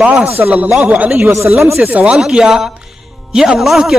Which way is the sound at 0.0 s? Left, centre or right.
Right.